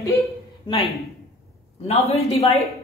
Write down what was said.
79. Now we will divide.